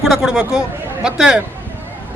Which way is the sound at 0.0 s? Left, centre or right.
Centre.